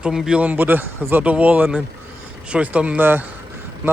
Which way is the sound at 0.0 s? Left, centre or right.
Centre.